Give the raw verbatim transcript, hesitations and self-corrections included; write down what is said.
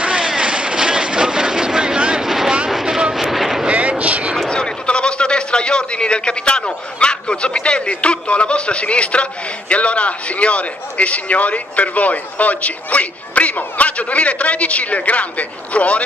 Centro della display live quattro e cinque. Tutta la vostra destra, gli ordini del capitano Marco Zoppitelli, tutto alla vostra sinistra. E allora, signore e signori, per voi oggi, qui, primo maggio duemilatredici, il grande cuore.